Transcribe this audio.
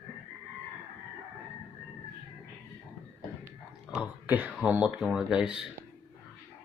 Okay, humot ko mga guys.